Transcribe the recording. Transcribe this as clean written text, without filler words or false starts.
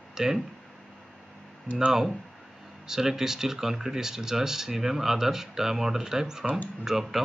Then now select steel concrete, steel joist, CBAM, other model type from drop down.